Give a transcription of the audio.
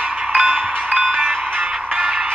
(no speech)